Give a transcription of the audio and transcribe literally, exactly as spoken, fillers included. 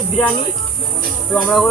বিরিয়ানি। তো আমরা।